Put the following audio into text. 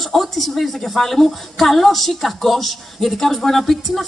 Ό,τι συμβαίνει στο κεφάλι μου, καλός ή κακός, γιατί κάποιος μπορεί να πει τι είναι.